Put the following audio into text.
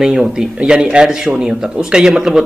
नहीं होती, यानी एड शो नहीं होता। तो उसका ये मतलब।